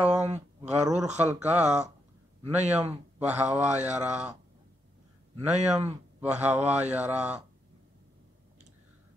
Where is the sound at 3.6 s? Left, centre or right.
Right.